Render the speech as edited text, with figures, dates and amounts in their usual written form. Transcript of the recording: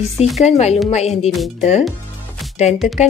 Isikan maklumat yang diminta dan tekan.